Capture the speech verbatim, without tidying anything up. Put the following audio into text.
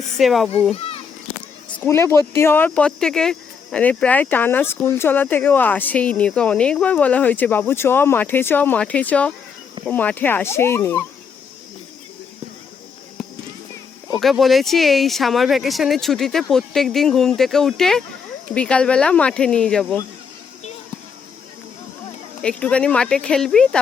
সে বাবু স্কুলে ভর্তি হওয়ার পর থেকে মানে প্রায় টানা স্কুল চলা থেকে ও আসেইনি। ওকে অনেকবার বলা হয়েছে, বাবু চ মাঠে চ মাঠে চ, ও মাঠে আসেইনি। ওকে বলেছি এই সামার ভ্যাকেশনের ছুটিতে প্রত্যেক দিন ঘুম থেকে উঠে বিকালবেলা মাঠে নিয়ে যাব, একটুখানি মাঠে খেলবি।